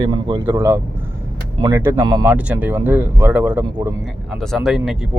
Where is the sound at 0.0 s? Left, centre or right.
Centre.